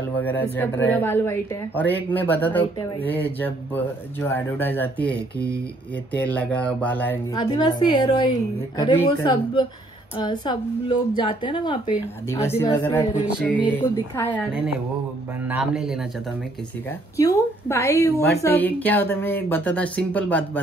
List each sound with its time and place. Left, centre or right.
0.2 s speech: centre
6.3 s speech: centre
7.3 s a woman's voice: centre
13.4 s a man's voice: centre
15.4 s a man's voice: centre
17.2 s speech: centre